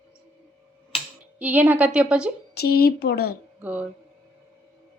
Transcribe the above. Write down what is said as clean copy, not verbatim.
ಈಗೇನು ಹಾಕತ್ತಿ ಅಪ್ಪಾಜಿ? Chilli powder. Good.